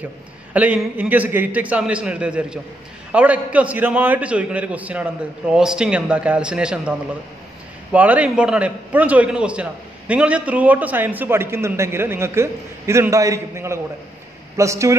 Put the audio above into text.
അല്ലെ in case gate examination എഴുതുക വിചാരിച്ചോ, അവിടെയൊക്കെ സ്ഥിരമായിട്ട് ചോദിക്കുന്ന ഒരു ക്വസ്റ്റ്യൻ ആണ് എന്ത്? റോസ്റ്റിംഗ് എന്താ, കാൽസിനേഷൻ എന്താന്നുള്ളത്. വളരെ ഇമ്പോർട്ടന്റ് ആണ്, എപ്പോഴും ചോദിക്കുന്ന ക്വസ്റ്റ്യനാണ്. നിങ്ങൾ ഞാൻ through out science പഠിക്കുന്നുണ്ടെങ്കിൽ നിങ്ങൾക്ക് ഇതുണ്ടായിരിക്കും നിങ്ങളുടെ കൂടെ. പ്ലസ് 2.